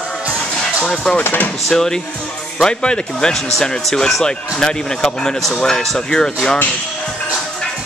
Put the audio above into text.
24-hour training facility, right by the convention center too. It's like not even a couple minutes away. So if you're at the Arnold,